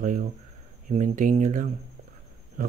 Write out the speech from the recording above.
Kayo. I-maintain nyo lang.